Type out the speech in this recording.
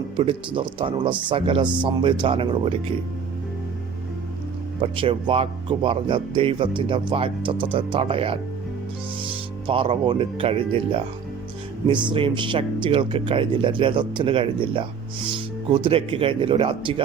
പിടിച്ചു നിർത്താനുള്ള സകല സംവിധാനങ്ങളും ഒരുക്കി. പക്ഷെ വാക്കു പറഞ്ഞ ദൈവത്തിന്റെ വാഗ്ദത്തത്തെ തടയാൻ ഫറവോന് കഴിഞ്ഞില്ല. മിസ്രയീം ശക്തികൾക്ക് കഴിഞ്ഞില്ല, രഥത്തിന് കഴിഞ്ഞില്ല, കുതിരയ്ക്ക് കഴിഞ്ഞില്ല. ഒരു അധിക.